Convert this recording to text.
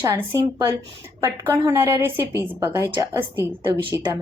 छान सिंपल पटकन होणाऱ्या रेसिपीज बघायच्या असतील तर विशिता.